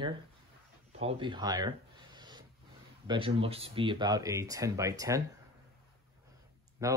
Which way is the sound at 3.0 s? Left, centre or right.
Centre.